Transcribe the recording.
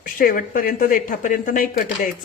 शेवटपर्यंत देठापर्यंत नाही कट द्यायचं.